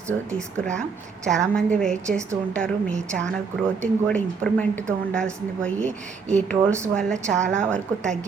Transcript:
తీసుకురా. చాలామంది వెయిట్ చేస్తూ ఉంటారు. మీ ఛానల్ గ్రోతింగ్ కూడా ఇంప్రూవ్మెంట్తో ఉండాల్సింది పోయి ఈ ట్రోల్స్ వల్ల చాలా వరకు తగ్గి.